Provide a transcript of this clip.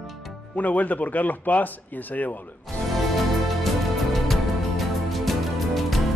Una vuelta por Carlos Paz y enseguida volvemos.